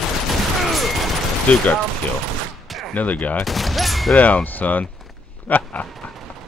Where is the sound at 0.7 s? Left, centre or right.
Centre.